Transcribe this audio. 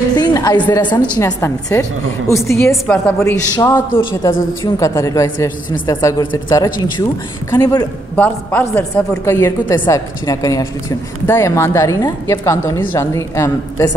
Այս դերասանը Չինաստանից էր, ուստի ես պարտավոր էի շատ լուրջ հետազոտություն կատարելու այս երաժշտությունը ստեղծագործելուց առաջ, ինչու, քանի որ պարզ դարձավ, որ կա երկու տեսակ չինական երաժշտություն։ Դա է մանդարինը եւ կանտոնիզ ժանրի տեսակ։